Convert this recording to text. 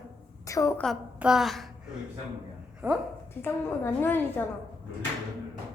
톡 아빠. 여기 비상문이야. 어? 비상문 안 열리잖아. 열려 열려.